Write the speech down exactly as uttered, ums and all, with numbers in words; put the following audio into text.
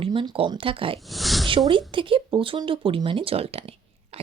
পরিমাণ কম থাকায় শরীর থেকে প্রচণ্ড পরিমাণে জল টানে।